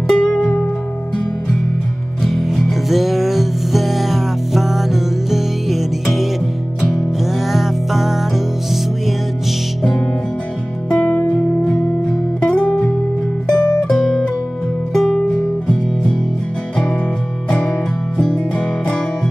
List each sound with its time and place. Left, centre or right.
0.1 s music: centre
2.2 s music: centre
10.9 s music: left
17.5 s music: centre